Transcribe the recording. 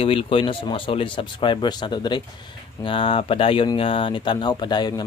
Wilcoy, no, sa mga solid subscribers nato diri nga padayon nga nitanaw, padayon nga.